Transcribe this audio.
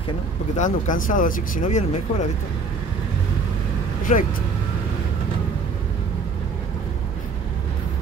¿No? Porque ando cansado, así que si no vienen mejor, ¿viste? Correcto.